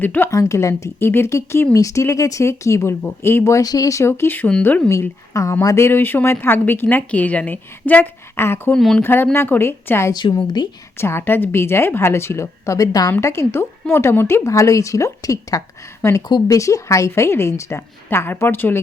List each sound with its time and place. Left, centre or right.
0.0 s speech: left
0.3 s a woman's voice: left
3.6 s a woman's voice: left
4.9 s a woman's voice: left
8.4 s a woman's voice: left
10.1 s a woman's voice: left
10.9 s a woman's voice: left
13.2 s a woman's voice: left
16.0 s a woman's voice: left